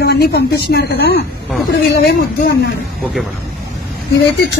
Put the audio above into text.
అవన్నీ పంపించినారు కదా, ఇప్పుడు వీళ్ళవేం వద్దు అన్నాడు. Okay madam. ఇవైతే.